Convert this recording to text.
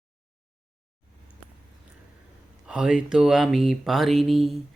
হয়তো আমি পারিনি।